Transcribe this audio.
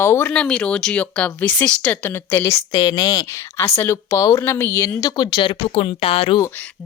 పౌర్ణమి రోజు యొక్క విశిష్టతను తెలిస్తేనే అసలు పౌర్ణమి ఎందుకు జరుపుకుంటారు,